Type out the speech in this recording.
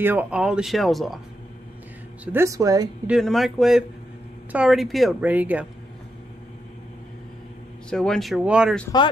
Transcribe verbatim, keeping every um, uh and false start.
Peel all the shells off. So this way, you do it in the microwave, it's already peeled, ready to go. So once your water's hot,